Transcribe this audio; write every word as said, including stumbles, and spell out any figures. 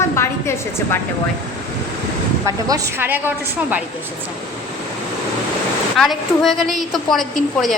বাড়িতে এসেছে birthday boy. Birthday boy সাড়ে এগারোটার সময় বাড়িতে এসেছে। আর একটু হয়ে গেলেই তো পরের দিন পড়ে যাবে।